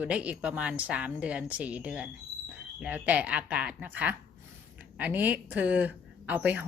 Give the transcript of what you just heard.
ได้อีกประมาณ 3 เดือน 4 เดือน แล้วแต่อากาศนะคะ อันนี้คือเอาไป